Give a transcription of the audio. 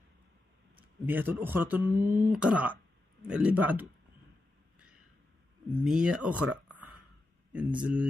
100 أخرى قرعة. اللي بعده 100 أخرى. انزل.